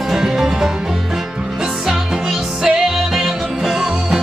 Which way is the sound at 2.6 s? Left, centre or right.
Centre.